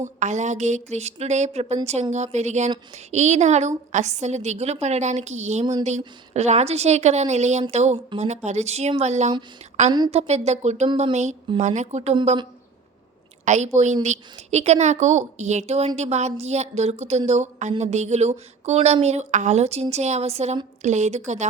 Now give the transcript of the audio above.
అలాగే కృష్ణుడే ప్రపంచంగా పెరిగాను. ఈనాడు అస్సలు దిగులు పడడానికి ఏముంది? రాజశేఖర నిలయంతో మన పరిచయం వల్ల అంత పెద్ద కుటుంబమే మన కుటుంబం అయిపోయింది. ఇక నాకు ఎటువంటి బాధ్యత దొరుకుతుందో అన్న దిగులు కూడా మీరు ఆలోచించే అవసరం లేదు కదా.